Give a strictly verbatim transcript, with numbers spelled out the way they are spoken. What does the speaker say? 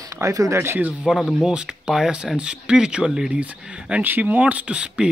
I feel that she is one of the most pious and spiritual ladies, and she wants to speak.